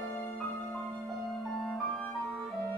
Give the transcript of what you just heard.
(no speech)